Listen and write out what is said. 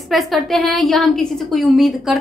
Express करते हैं या हम किसी से कोई उम्मीद करते।